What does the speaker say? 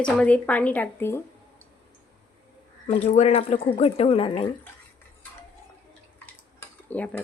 त्याच्यामध्ये पाणी टाकते, म्हणजे वरण आपलं खूप घट्ट होणार नाही. या.